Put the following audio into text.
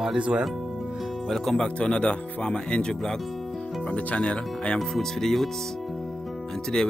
All is well. Welcome back to another Farmer Hendrew blog from the channel I Am Fruits for the Youths. And today